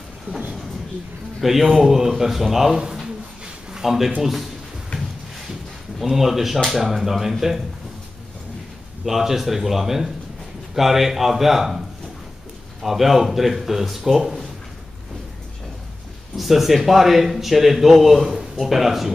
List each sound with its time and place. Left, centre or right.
0.3 s speech: right
1.4 s a man's voice: centre
2.7 s a man's voice: centre
6.0 s a man's voice: centre
9.0 s speech: centre
12.8 s speech: centre
16.3 s a man's voice: centre